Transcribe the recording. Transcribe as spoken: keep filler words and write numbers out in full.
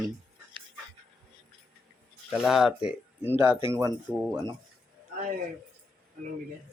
Kalahati. Yung dating one to ano. Ay, anong bigay?